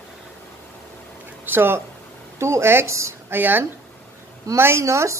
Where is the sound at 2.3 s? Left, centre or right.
Right.